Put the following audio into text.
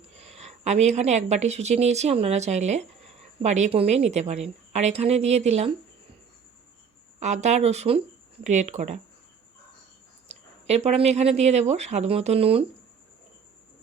আমি এখানে এক বাটি সুজি নিয়েছি, আপনারা চাইলে বাড়িয়ে কমিয়ে নিতে পারেন। আর এখানে দিয়ে দিলাম আদা রসুন গ্রেট করা। এরপর আমি এখানে দিয়ে দেব স্বাদ মতো নুন।